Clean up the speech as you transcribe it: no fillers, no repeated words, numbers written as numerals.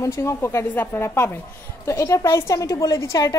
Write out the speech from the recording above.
Mymensingh crockeries আপনারা পাবেন। তো এটার প্রাইসটা আমি একটু বলে দিচ্ছি। আর এটা